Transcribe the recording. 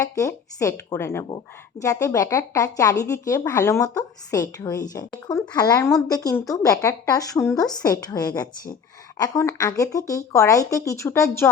Set করে নেব, যাতে ব্যাটারটা চারিদিকে ভালো মতো সেট হয়ে যায়। দেখুন, থালার মধ্যে কিন্তু ব্যাটারটা সুন্দর সেট হয়ে গেছে। এখন আগে থেকেই কড়াইতে কিছুটা জল।